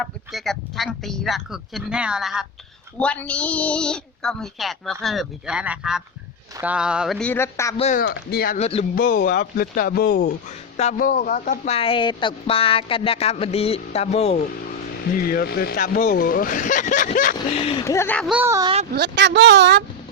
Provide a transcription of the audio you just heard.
เจอกับช่างตีรักขุก Channel นะครับ วันนี้ก็มีแขกมาเพิ่มอีกแล้วนะครับ ก็วันนี้รถตาเบอร์เนี่ยรถลุมโบ้ครับรถตาโบตาโบก็ไปตกปลากันนะครับวันนี้ตาโบ นี่ครับรถตาโบ รถตาโบครับรถตาโบครับ